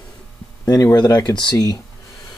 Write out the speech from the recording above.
Anywhere that I could see.